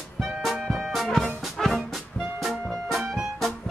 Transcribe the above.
(no speech)